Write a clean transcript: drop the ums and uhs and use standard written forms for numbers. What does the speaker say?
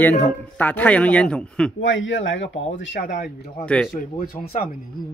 烟筒，打太阳烟筒。万一来个雹子下大雨的话，对，水不会从上面淋进。